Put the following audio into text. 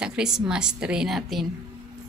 Sa Christmas tree natin.